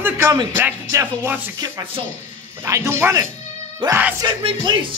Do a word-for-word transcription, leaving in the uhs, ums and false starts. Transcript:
Not coming back. The devil wants to get my soul, but I don't want it. Ah, save me, please!